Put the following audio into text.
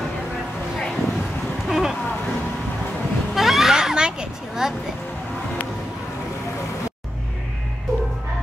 She doesn't like it, she loves it.